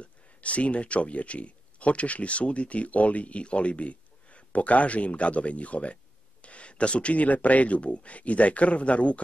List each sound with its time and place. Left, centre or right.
0.0 s speech: left